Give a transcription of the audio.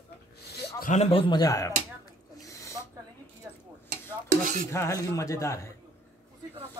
खाने में बहुत मज़ा आया, थोड़ा तीखा है लेकिन मज़ेदार है।